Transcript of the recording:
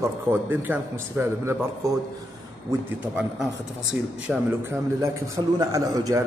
باركود، بإمكانكم الاستفادة من الباركود. ودي طبعا آخذ تفاصيل شاملة وكاملة، لكن خلونا على عجالة.